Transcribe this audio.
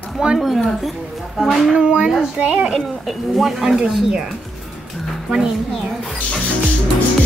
안 보이는데? One there and one under here. One in here.